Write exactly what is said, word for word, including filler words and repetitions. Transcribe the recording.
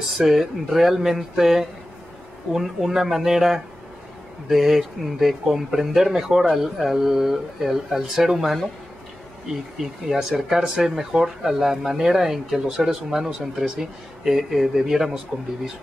Es eh, realmente un, una manera de, de comprender mejor al, al, al, al ser humano y, y, y acercarse mejor a la manera en que los seres humanos entre sí eh, eh, debiéramos convivir.